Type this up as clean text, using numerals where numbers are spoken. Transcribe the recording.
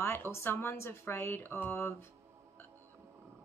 Or someone's afraid of